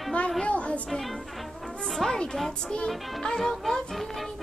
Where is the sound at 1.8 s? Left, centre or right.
Centre.